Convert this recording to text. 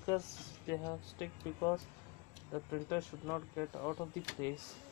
They have stick because the printer should not get out of the place.